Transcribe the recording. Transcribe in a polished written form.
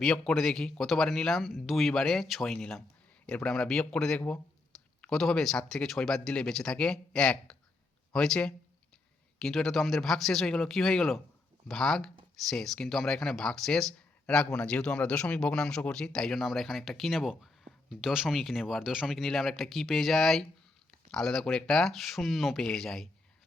বিয়োগ করে দেখি কতবারে নিলাম, দুইবারে 6 নিলাম। এরপরে আমরা বিয়োগ করে দেখব কত হবে, 7 থেকে 6 বাদ দিলে বেঁচে থাকে 1, হয়েছে। কিন্তু এটা তো আমাদের ভাগ শেষ হয়ে গেল, কি হয়ে গেল? ভাগ শেষ। কিন্তু আমরা এখানে ভাগ শেষ রাখবো না, যেহেতু আমরা দশমিক ভগ্নাংশ করছি, তাই জন্য আমরা এখানে একটা কী নেব? দশমিক নেব। আর দশমিক নিলে আমরা একটা কী পেয়ে যাই? আলাদা করে একটা শূন্য পেয়ে যাই।